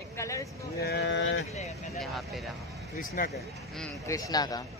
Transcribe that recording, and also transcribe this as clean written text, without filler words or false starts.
यहाँ पे रहा कृष्णा का। कृष्णा का।